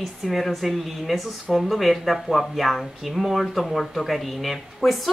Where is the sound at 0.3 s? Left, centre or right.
Centre.